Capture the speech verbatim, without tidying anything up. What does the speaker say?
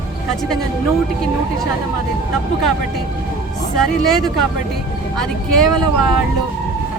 ఖచ్చితంగా నూటికి నూటి శాతం అది తప్పు కాబట్టి, సరిలేదు కాబట్టి, అది కేవలం వాళ్ళు.